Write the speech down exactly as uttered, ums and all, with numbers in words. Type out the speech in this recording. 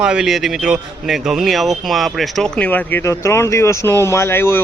આવેલી હતી મિત્રો. અને ઘઉંની આવકમાં આપણે સ્ટોકની વાત કરીએ તો ત્રણ દિવસનો માલ આવ્યો.